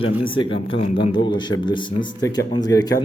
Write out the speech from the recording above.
Instagram kanalından da ulaşabilirsiniz. Tek yapmanız gereken